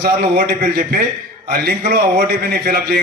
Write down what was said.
సార్లు ఓటీపీలు చెప్పి ఆ లింక్లో ఆ ఓటీపీని ఫిలప్.